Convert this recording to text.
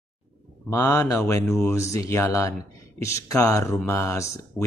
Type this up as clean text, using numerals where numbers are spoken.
Mana wenuz yalan ishkarumaz.